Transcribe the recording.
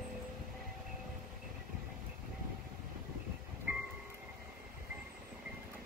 (no speech)